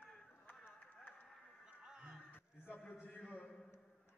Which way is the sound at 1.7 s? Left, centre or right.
Centre.